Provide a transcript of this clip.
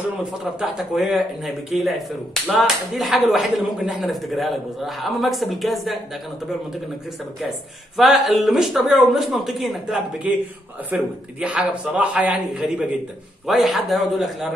من الفترة بتاعتك وهي ان بيكيه لعب forward. لا، دي الحاجة الوحيدة اللي ممكن ان إحنا نفتكرها لك بصراحة. اما مكسب الكاس ده كان الطبيعي والمنطقي انك تكسب الكاس، فاللي مش طبيعي ومش منطقي انك تلعب بيكيه forward، دي حاجة بصراحة يعني غريبة جدا. واي حد هيقعد يقول لك لا.